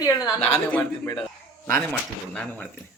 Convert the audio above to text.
ನಾನೇ ಮಾಡ್ತೀನಿ, ಬೇಡ, ನಾನೇ ಮಾಡ್ತೀನಿ ಬಿಡು, ನಾನೇ ಮಾಡ್ತೀನಿ.